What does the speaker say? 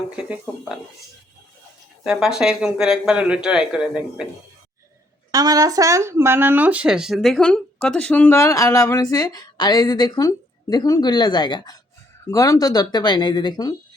খেতে খুব ভালো। তাই বাসায় এরকম করে একবার হলে ট্রাই করে দেখবেন। আমার আচার বানানো শেষ। দেখুন কত সুন্দর আর লাবণ হয়েছে। আর এই যে দেখুন, দেখুন গুল্লা জায়গা, গরম তো ধরতে পারি না। এই যে দেখুন।